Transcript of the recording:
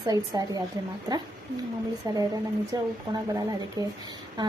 Side sari ಆದರೆ ಮಾತ್ರ. ಮಾಮೂಲಿ ಸ್ಯಾರಿ ಆದರೆ ನಾನು ನಿಜ ಉಟ್ಕೊಳಕ್ಕೆ ಬರಲ್ಲ, ಅದಕ್ಕೆ.